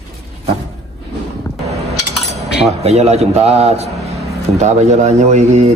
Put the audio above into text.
Rồi, bây giờ là chúng ta bây giờ là nhồi cái.